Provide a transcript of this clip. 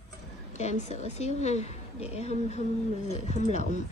Cho em sửa xíu ha, để không lộn.